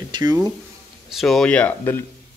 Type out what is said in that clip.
2. So yeah, the